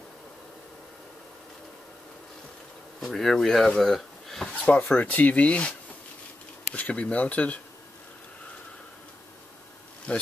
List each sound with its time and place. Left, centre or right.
3.0 s speech: centre
4.7 s speech: left
10.1 s insect: centre